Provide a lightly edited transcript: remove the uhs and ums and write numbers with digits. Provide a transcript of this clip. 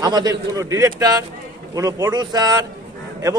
আমাদের কোনো ডিরেক্টর, কোনো প্রডিউসার এবং